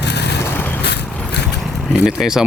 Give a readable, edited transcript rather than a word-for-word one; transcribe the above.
Init kayo sa.